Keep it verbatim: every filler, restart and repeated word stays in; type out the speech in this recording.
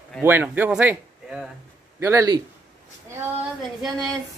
Bueno, Dios José. Dios. Dios Leslie. Adiós, bendiciones.